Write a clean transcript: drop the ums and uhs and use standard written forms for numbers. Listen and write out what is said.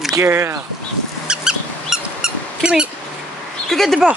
Girl. Kimmy, go get the ball.